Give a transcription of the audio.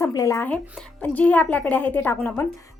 संपलेला आहे, पण जे आपल्याकडे आहे ते टाकून आपण.